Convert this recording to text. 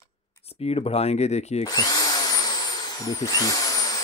Speed बढ़ाएंगे, देखिए एक देखिए स्पीड।